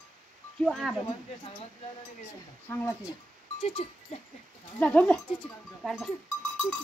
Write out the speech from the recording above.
त्यो आ भने साङ्ला। जा।